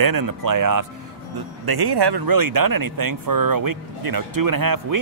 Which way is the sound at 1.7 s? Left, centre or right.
Right.